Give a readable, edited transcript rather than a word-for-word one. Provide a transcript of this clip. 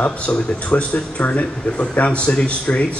Up so we could twist it, turn it, we could look down city streets.